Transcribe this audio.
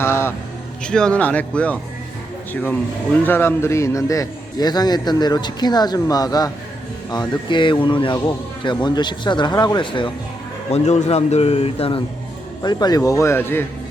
다 출연은 안 했고요. 지금 온 사람들이 있는데 예상했던 대로 치킨 아줌마가 늦게 오느냐고 제가 먼저 식사들 하라고 그랬어요. 먼저 온 사람들 일단은 빨리빨리 먹어야지.